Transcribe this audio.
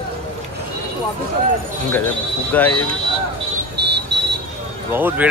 गजब फुग्गा है ये भी, बहुत भीड़।